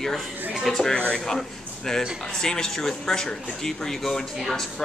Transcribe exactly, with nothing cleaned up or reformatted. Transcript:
Earth, it gets very, very hot. The same is true with pressure. The deeper you go into the Earth's crust,